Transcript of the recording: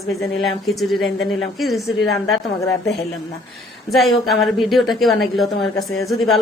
ভেজে নিলাম, খিচুড়ি রান্ধে নিলাম। খিচুড়ি রান্ধা তোমাকে আর দেখাইলাম না। যাই হোক, আমার ভিডিওটা কে বানাইলো তোমার কাছে যদি ভালো।